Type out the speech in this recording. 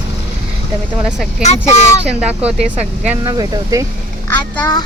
तर मी तुम्हाला सगळ्यांचे रिॲक्शन दाखवते, सगळ्यांना भेटवते. आता.